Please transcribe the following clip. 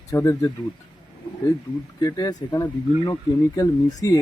বাচ্চাদের যে দুধ, সেই দুধ কেটে সেখানে বিভিন্ন কেমিক্যাল মিশিয়ে।